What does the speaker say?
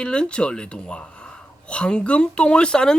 잃는 전래동화, 황금똥을 싸는.